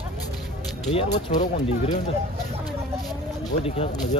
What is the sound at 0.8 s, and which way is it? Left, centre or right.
Speech, left.